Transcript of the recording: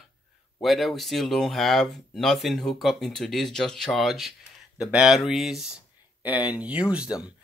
Whether we still don't have nothing hook up into this, just charge the batteries and use them.